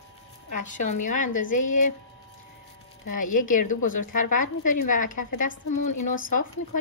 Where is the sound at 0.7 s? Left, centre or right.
Left.